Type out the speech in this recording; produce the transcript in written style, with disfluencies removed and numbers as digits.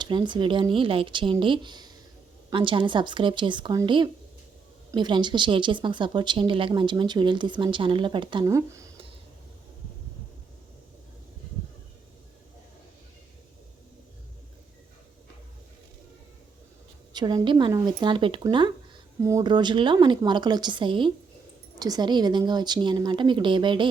Friends, వీడియోని like చేయండి, మన ఛానల్ సబ్స్క్రైబ్ చేసుకోండి, మీ ఫ్రెండ్స్కి షేర్ చేసి మాకు సపోర్ట్ చేయండి. ఇలాగే మంచి మంచి వీడియోలు తీసి మన ఛానల్లో పెడతాను. చూడండి, మనం విత్తనాలు పెట్టుకున్న 3 రోజుల్లో మనకి మొలకలు వచ్చేసాయి. చూసారు, ఈ విధంగా వచ్చినాయి అనమాట. మీకు day by day.